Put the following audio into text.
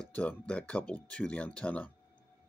That coupled to the antenna.